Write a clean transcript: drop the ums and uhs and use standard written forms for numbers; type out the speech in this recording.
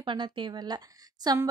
பண்ண தேவையில்ல.